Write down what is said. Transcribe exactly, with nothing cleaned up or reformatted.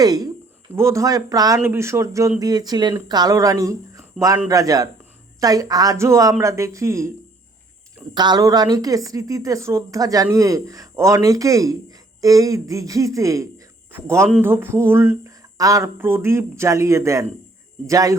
এই বোধহয় প্রাণ বিসর্জন দিয়েছিলেন কালো রানী মানরাজার। তাই আজও আমরা দেখি কালো রানীকে স্মৃতিতে শ্রদ্ধা জানিয়ে অনেকেই এই দিঘিতে গন্ধ ফুল আর প্রদীপ জ্বালিয়ে দেন। যাই।